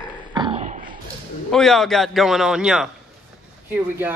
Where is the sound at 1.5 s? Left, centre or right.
Centre.